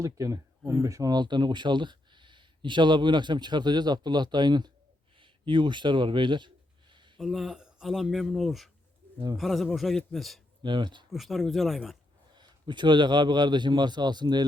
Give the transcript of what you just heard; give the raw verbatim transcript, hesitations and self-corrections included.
Aldık gene. on beş on altı tane kuş aldık. İnşallah bugün akşam çıkartacağız. Abdullah dayının iyi kuşlar var beyler. Vallahi alan memnun olur. Evet. Parası boşa gitmez. Evet. Kuşlar güzel hayvan. Uçuracak abi kardeşim varsa alsın.